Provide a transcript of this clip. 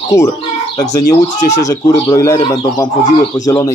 Kur. Także nie łudźcie się, że kury brojlery będą wam chodziły po zielonej